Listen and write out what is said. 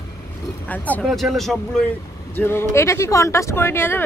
আচ্ছা, আপনারা চাইলে সবগুলোই যেভাবে। এটা কি কন্ট্রাস্ট করে নেওয়া যাবে?